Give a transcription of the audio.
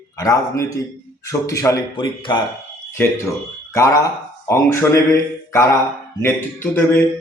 রাজনৈতিক শক্তিশালী পরীক্ষার ক্ষেত্র। কারা অংশ নেবে, কারা নেতৃত্ব দেবে।